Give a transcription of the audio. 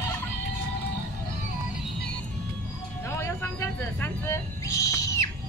然后要放这样子三只。